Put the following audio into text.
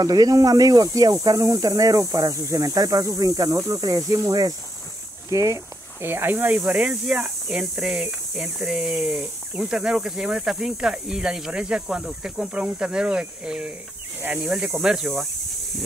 Cuando viene un amigo aquí a buscarnos un ternero para su semental, para su finca, nosotros lo que le decimos es que hay una diferencia entre un ternero que se lleva en esta finca y la diferencia cuando usted compra un ternero a nivel de comercio, ¿va?